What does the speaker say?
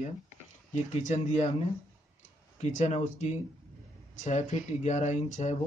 ये किचन दिया हमने, किचन है उसकी 6 फीट 11 इंच है वो।